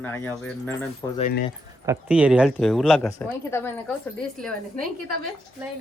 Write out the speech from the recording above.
અહીંયા હવે નણંદ ફોજાઈને કાંઈક તૈયારી હાલતી હોય એવું લાગે છે. હું અંકિતાબેનને કહું છું ડીશ લેવાની છે. નહીં અંકિતાબેન?